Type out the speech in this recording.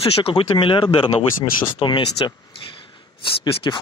Еще какой-то миллиардер на 86-м месте в списке.